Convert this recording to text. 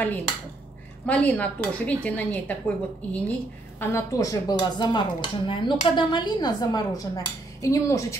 Малинку. Малина тоже, видите, на ней такой вот иней. Она тоже была замороженная. Но когда малина замороженная и немножечко